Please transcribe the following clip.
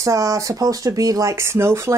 It's supposed to be like snowflakes.